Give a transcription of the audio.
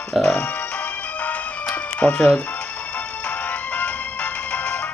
Watchog.